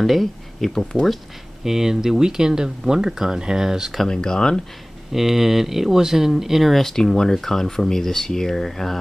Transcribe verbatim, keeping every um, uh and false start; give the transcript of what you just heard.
Monday, April fourth, and the weekend of WonderCon has come and gone, and it was an interesting WonderCon for me this year. Uh,